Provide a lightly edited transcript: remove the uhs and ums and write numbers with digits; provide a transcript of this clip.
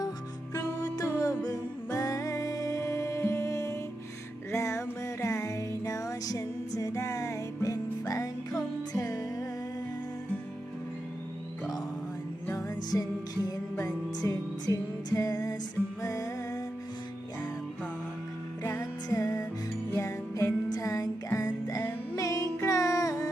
รู้ตัวบ้างไหม แล้วเมื่อไหรเนาะฉันจะได้เป็นแฟนของเธอ ก่อนนอนฉันเขียนบันทึกถึงเธอเสมอ อยากบอกรักเธออย่างเป็นทางการแต่ไม่กล้า